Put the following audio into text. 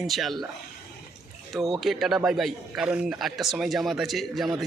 ইনশাআল্লাহ। তো ওকে, tata, bye bye. কারণ 8টার সময় জামাত আছে, জামাতে।